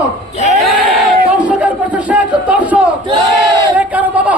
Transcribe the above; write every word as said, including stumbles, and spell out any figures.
দর্শকের করছে সে একজন দর্শক, সে কারো বাবা।